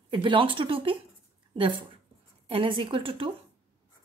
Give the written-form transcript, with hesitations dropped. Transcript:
It belongs to 2p. Therefore, n is equal to 2.